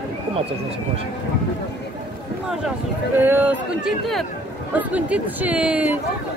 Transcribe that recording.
Cum ați ajuns în așa? Nu așa, scuntit și.